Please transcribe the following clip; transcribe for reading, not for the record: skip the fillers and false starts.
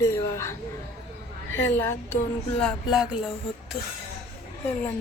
बघा, ह्याला दोन गुलाब लागलं होतं. ह्याला.